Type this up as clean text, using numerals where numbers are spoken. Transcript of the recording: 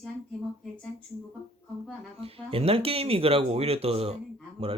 옛날 게임이 그라고 오히려 더 뭐랄.